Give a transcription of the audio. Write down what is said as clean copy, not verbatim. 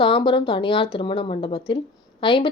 தாம்பரம் தனியார் திருமண மண்டபத்தில்.